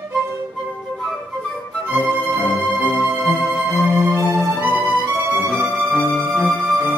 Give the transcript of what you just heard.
(no speech)